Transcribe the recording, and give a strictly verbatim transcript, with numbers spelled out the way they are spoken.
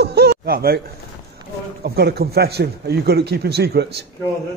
Right, mate. I've got a confession. Are you good at keeping secrets? Go on then.